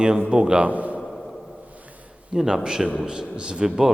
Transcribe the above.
Boga. Nie na przymus, z wyboru.